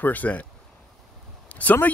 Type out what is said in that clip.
Some of